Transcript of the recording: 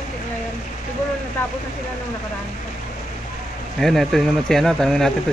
Ngayon, siguro natapos na sila nung nakaraan pa. Ayun, ito naman si ano, tanungin natin to.